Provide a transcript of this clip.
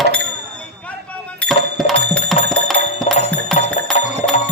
காப்பவன்.